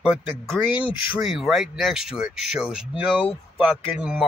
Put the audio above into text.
But the green tree right next to it shows no fucking